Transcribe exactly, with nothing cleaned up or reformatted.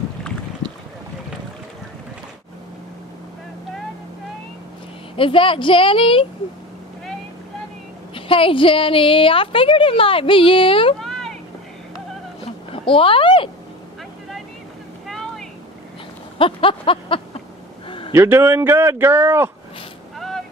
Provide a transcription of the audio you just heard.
Is that Jenny? Hey, Jenny. Hey, Jenny. I figured it might be you. What? I said I need some tally. You're doing good, girl.